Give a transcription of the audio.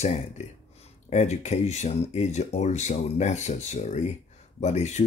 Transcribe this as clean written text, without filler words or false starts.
Said, "Education is also necessary, but it should